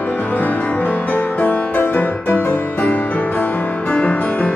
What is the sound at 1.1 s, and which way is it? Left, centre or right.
Music, left.